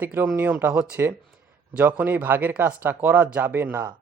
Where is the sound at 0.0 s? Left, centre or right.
Right.